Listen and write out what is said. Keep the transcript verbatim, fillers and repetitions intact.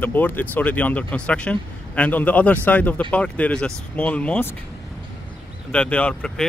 The board, it's already under construction. And on the other side of the park there is a small mosque that they are preparing.